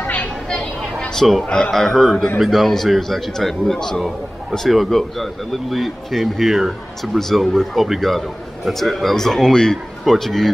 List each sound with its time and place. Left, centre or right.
0.0 s vehicle: left
1.1 s a man's voice: centre